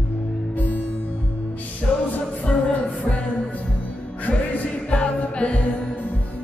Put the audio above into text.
Shows up for her friends, crazy about the band.